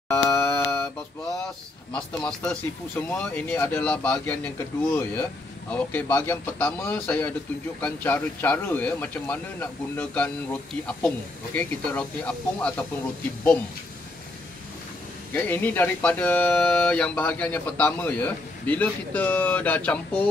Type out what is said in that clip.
Bos-bos, master-master, sifu semua, ini adalah bahagian yang kedua ya. Okey, bahagian pertama saya ada tunjukkan cara-cara ya, macam mana nak gunakan roti apung. Okey, kita roti apung ataupun roti bom. Okey, ini daripada yang bahagian yang pertama ya. Bila kita dah campur